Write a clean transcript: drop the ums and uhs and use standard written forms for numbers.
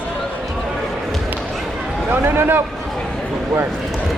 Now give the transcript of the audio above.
No, no, no, no. Good work.